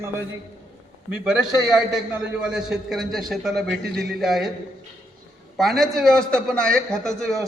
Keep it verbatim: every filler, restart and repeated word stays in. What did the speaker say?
Technology, मी बऱ्याचशा ए I टेक्नॉलॉजीवाल्या शेतकऱ्यांच्या शेताला भेटी दिलेल्या आहेत. पाण्याचं व्यवस्थापन आहे, खताचं व्यवस्थापन.